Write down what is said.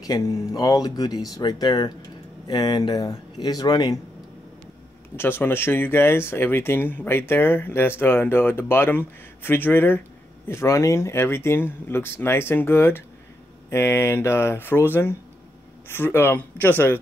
And all the goodies right there, and it's running. Just want to show you guys everything right there. That's the bottom refrigerator is running. Everything looks nice and good and frozen. Just a